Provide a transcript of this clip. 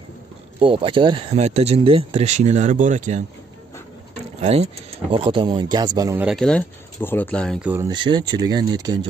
Xo'p, akalar, mayda jindi treshinalari bor ekan. Qani, orqa tomon gaz ballonlar akalar, bu holatlarning ko'rinishi, chirigan netgan.